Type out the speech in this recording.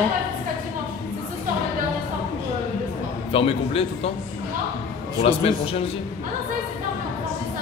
Jusqu'à dimanche. C'est ce soir le dernier soir pour le soir. Fermé complet tout le temps? Pour la semaine prochaine aussi? Ah non, ça y est, c'est fermé. On ferme.